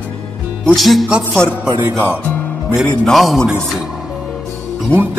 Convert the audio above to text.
तुझे कब फर्क पड़ेगा मेरे ना होने से? ढूंढते।